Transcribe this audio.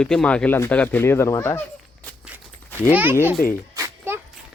అయితే మాకెళ్ళి అంతగా తెలియదు అనమాట. ఏంటి ఏంటి?